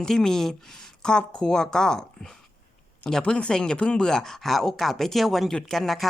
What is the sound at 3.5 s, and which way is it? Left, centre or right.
Speech, centre.